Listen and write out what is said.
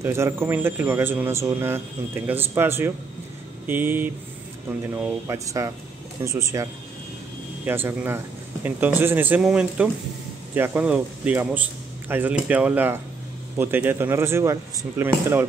Entonces se recomienda que lo hagas en una zona donde tengas espacio y donde no vayas a ensuciar y hacer nada. Entonces en ese momento, ya cuando digamos hayas limpiado la botella de tóner residual, simplemente la